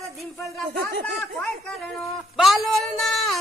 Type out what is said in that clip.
डिम्पल रा पापा कोई करणो। बालोल ना।